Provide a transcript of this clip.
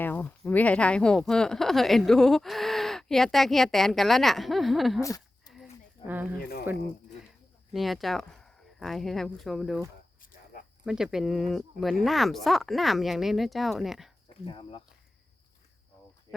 ว มีใผถ่ายฮูปเฮ้อ เอ็นดู เหียแตกเหียแตนกั๋นแล้วน่ะ เปิ้น เนี่ยเจ้า ถ่ายหื้อท่านผู้ชมดู มันจะเป๋นเหมือนน้ำเซาะน้ำอย่างนี้นะเจ้าเนี่ย งามแล้ว โอเค